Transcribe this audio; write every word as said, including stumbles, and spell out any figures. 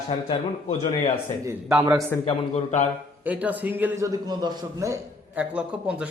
সাড়ে চার মণ ওজনেই আছে। জি, জি। দাম রাখছেন কেমন গরুটার? এটা সিঙ্গেলি যদি কোনো দর্শক নেয় এক লক্ষ পঞ্চাশ।